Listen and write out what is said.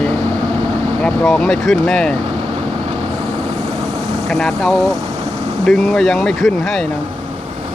รับรองไม่ขึ้นแน่ ขนาดเอา ดึงก็ยังไม่ขึ้นให้นะ